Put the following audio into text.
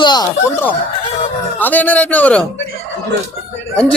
கொண்டுறோம். அது என்ன ரேட்னா வரும்? 5.